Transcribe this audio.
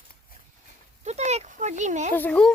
Tutaj jak wchodzimy, To jest.